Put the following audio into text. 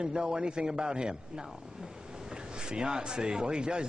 Know anything about him? No. Fiance. Well, he does.